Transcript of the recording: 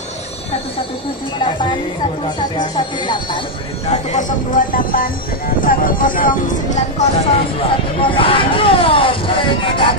1178, 1118, 1028, 1090, 10.